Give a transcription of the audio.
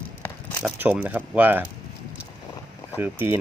รับชมนะครับว่า คือปี